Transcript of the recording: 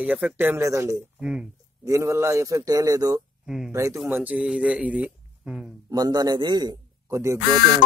Effect ఏం లేదండి, దీనివల్ల ఎఫెక్ట్ ఏం లేదు. రైతుకు మంచి ఇదే ఇది మందు అనేది కొద్దిగా గ్రోతింగ్.